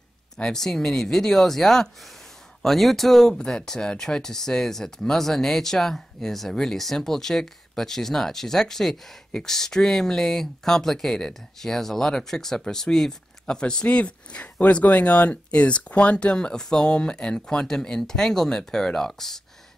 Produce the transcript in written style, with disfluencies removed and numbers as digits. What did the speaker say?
I've seen many videos, yeah, on YouTube that try to say that Mother Nature is a really simple chick, but she's not. She's actually extremely complicated. She has a lot of tricks up her sleeve. What is going on is quantum foam and quantum entanglement paradox.